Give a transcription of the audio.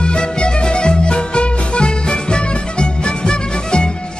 (no speech)